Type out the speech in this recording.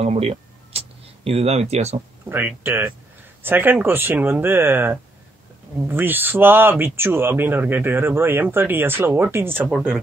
முடியும். இதுதான் வித்தியாசம். Right. Second question வந்து விஸ்வா விச்சு அப்படின்றவர் கேட்டிருக்காரு, ப்ரோ M30sல OTG support.